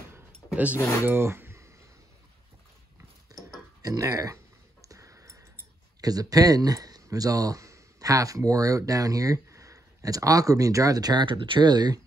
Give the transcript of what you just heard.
This is gonna go in there, because the pin was all half wore out down here. It's awkward when you drive the tractor up the trailer.